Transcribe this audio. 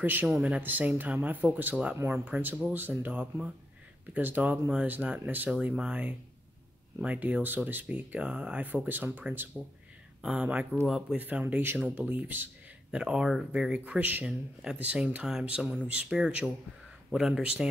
Christian woman at the same time, I focus a lot more on principles than dogma, because dogma is not necessarily my deal, so to speak. I focus on principle. I grew up with foundational beliefs that are very Christian. At the same time, someone who's spiritual would understand.